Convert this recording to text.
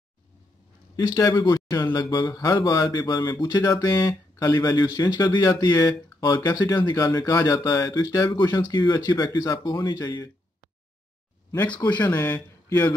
इस टाइप के क्वेश्चन लगभग हर बार पेपर में पूछे जाते हैं, खाली वैल्यूज चेंज कर दी जाती है और कैपेसिटेंस निकालने कहा जाता है। तो इस टाइप के क्वेश्चंस की भी अच्छी प्रैक्टिस आपको होनी चाहिए। नेक्स्ट क्वेश्चन है कि अगर